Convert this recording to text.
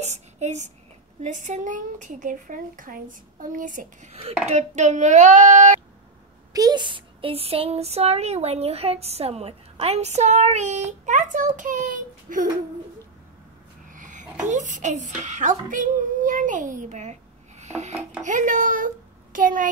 Peace is listening to different kinds of music. Peace is saying sorry when you hurt someone. I'm sorry. That's okay. Peace is helping your neighbor. Hello, can I